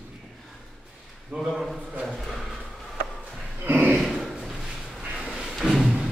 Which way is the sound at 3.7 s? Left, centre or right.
Right.